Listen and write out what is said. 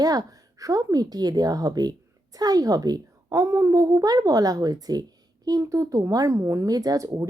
সব মিটিয়ে দেওয়া হবে, ছাই হবে, অমন বহুবার বলা হয়েছে। কিন্তু তোমার মন মেজাজ।